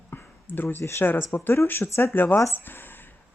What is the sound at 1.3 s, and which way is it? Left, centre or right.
A woman's voice, left.